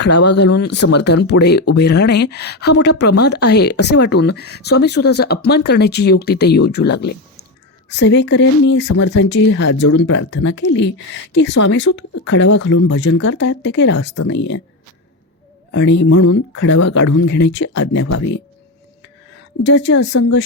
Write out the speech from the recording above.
खडावा घालून समर्थांपुढे उभे राहणे हा मोठा प्रमाद आहे असे वाटून स्वामी स्वतःचा अपमान करण्याची युक्ती ते योजू लागले. सेवेकऱ्यांनी समर्थांची हात जोडून प्रार्थना केली की स्वामीसुत खडावा घालून भजन करतायत ते काही रास्त नाही आहे आणि म्हणून खडावा काढून घेण्याची आज्ञा व्हावी. ज्याचे असंग.